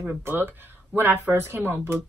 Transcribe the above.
Book when I first came on.